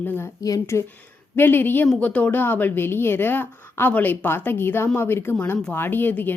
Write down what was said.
சொல்லுங்க என்று வெளிரிய முகத்தோடு அவள் வெளியேற அவளை பார்த்த கீதாம்மாவிற்கு மனம் வாடியது.